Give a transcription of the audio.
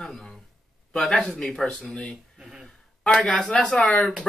I don't know. But that's just me personally. Mm-hmm. All right, guys. So that's our.